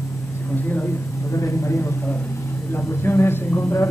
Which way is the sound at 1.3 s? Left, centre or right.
Left.